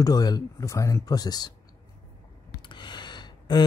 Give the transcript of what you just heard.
Oil refining process.